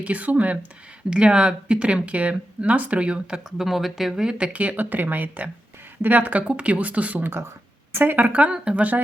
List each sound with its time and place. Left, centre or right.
0.0 s speech: right
1.1 s speech: centre
3.6 s speech: centre
4.5 s speech: right
8.3 s speech: right